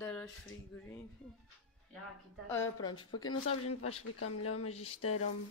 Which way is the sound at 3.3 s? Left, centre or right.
Left.